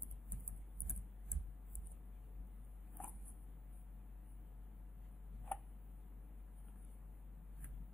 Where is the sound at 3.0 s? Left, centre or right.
Left.